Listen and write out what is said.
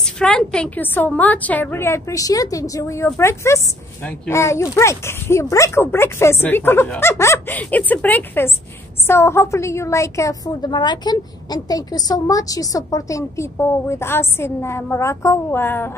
Friend, thank you so much. I really appreciate it. Enjoy your breakfast. Thank you. You break or breakfast. Breakfast, yeah. It's a breakfast. So hopefully you like food Moroccan, and thank you so much. You supporting people with us in Morocco.